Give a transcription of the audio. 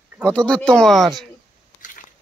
কত দূর তোমার?